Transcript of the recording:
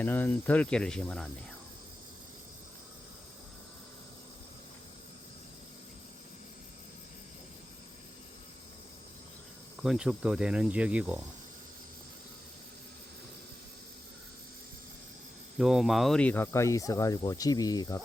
는 들깨를 심어놨네요. 건축도 되는 지역이고 요 마을이 가까이 있어 가지고 집이.